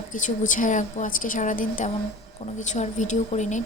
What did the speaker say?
কিছু গুছায় রাখবো। আজকে সারাদিন তেমন কোনো কিছু আর ভিডিও করিনি।